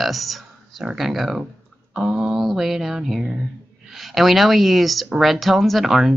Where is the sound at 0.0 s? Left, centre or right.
Centre.